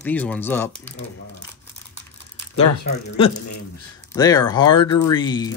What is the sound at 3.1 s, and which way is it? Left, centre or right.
Speech, centre.